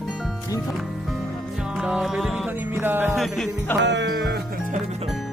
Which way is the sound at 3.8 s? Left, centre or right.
Right.